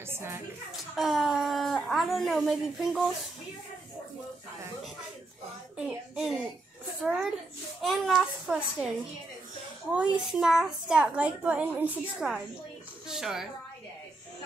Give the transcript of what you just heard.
Snack? I don't know, maybe Pringles? Okay. And third and last question. Will you smash that like button and subscribe? Sure.